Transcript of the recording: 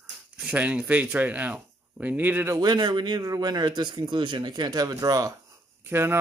Shining Fates right now. We needed a winner. We needed a winner at this conclusion. I can't have a draw. Cannot.